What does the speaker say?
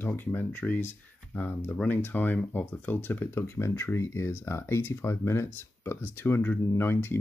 Documentaries. The running time of the Phil Tippett documentary is 85 minutes, but there's 290